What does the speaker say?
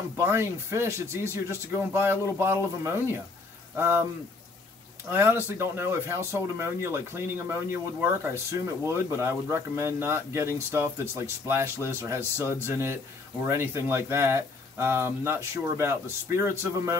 Buying fish, it's easier just to go and buy a little bottle of ammonia. I honestly don't know if household ammonia, like cleaning ammonia, would work. I assume it would, but I would recommend not getting stuff that's like splashless or has suds in it or anything like that. Not sure about the spirits of ammonia.